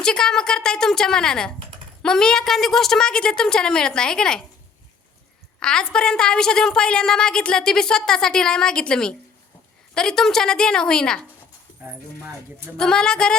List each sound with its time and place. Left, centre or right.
0.0 s a woman's voice: centre
5.5 s a woman's voice: centre
11.9 s speech: right
12.7 s a woman's voice: centre